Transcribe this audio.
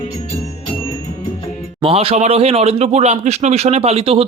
মহাসমারোহে নরেন্দ্রপুর রামকৃষ্ণ মিশনে পালিত।